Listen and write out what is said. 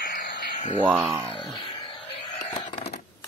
Wow.